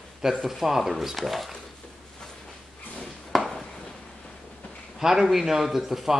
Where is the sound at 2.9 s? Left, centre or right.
Centre.